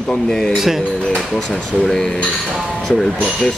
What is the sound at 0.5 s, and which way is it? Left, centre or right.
Speech, centre.